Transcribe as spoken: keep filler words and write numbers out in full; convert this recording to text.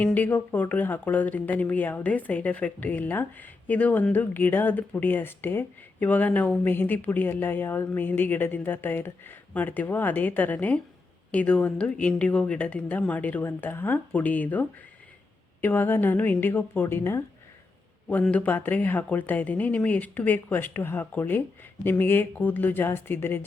IndiGo powder ಹಾಕೊಳ್ಳೋದ್ರಿಂದ ನಿಮಗೆ ಯಾವುದೇ side effect ಇಲ್ಲ. ಇದು ಒಂದು ಗಿಡದ ಪುಡಿ ಅಷ್ಟೇ. ಇವಾಗ ನಾವು ಮೆಹಂದಿ ಪುಡಿ ಎಲ್ಲ ಯಾವ ಮೆಹಂದಿ ಗಿಡದಿಂದ ತಯಾರು ಮಾಡ್ತೀವೋ ಅದೇ ಥರನೇ ಇದು ಒಂದು ಇಂಡಿಗೋ ಗಿಡದಿಂದ ಮಾಡಿರುವಂತಹ ಪುಡಿ ಇದು. ಇವಾಗ ನಾನು ಇಂಡಿಗೋ ಪುಡಿನ ಒಂದು ಪಾತ್ರೆಗೆ ಹಾಕ್ಕೊಳ್ತಾ ಇದ್ದೀನಿ. ನಿಮಗೆ ಎಷ್ಟು ಬೇಕು ಅಷ್ಟು ಹಾಕ್ಕೊಳ್ಳಿ. ನಿಮಗೆ ಕೂದಲು ಜಾಸ್ತಿ ಇದ್ದರೆ.